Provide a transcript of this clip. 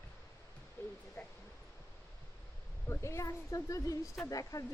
এই যে দেখেন, তো এই আশ্চর্য জিনিসটা দেখার।